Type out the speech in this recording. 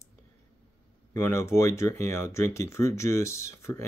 You want to avoid drinking fruit juice.